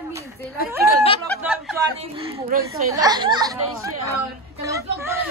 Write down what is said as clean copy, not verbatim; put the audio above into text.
Vlog dawn chuanin rawn sawi lawk.